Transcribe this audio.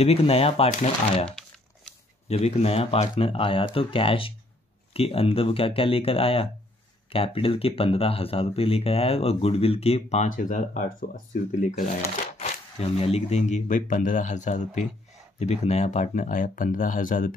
जब एक नया पार्टनर आया तो कैश के अंदर वो क्या क्या लेकर आया? कैपिटल के 15,000 रुपये लेकर आया और गुडविल के 5,880 रुपये लेकर आया। तो हम यहाँ लिख देंगे भाई 15,000 रुपये। जब एक नया पार्टनर आया 15,000 रुपये।